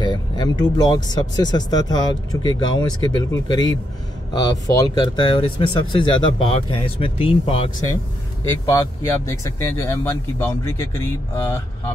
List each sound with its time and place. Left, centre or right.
0.0 s speech: centre
8.5 s speech: centre